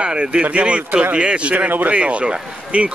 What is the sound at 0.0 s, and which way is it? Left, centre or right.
Speech, right.